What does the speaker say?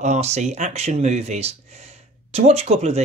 RC action movies. To watch a couple of